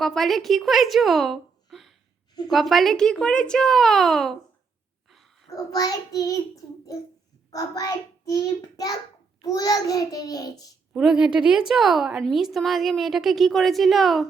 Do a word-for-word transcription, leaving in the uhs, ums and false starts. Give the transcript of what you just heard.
কপালে কি করেছো? কপালে কি করেছো? কপাল টিপ, কপাল টিপটা পুরো ঘেঁটে দিয়েছি। পুরো ঘেঁটে দিয়েছো? আর মিস তোমার আজকে মেয়েটাকে কি করেছিল?